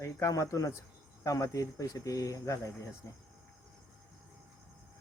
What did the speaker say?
काही कामातूनच, कामात येईल पैसे ते घालायचे ह्यासनी.